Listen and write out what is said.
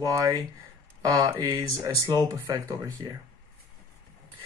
Y is a slope effect over here.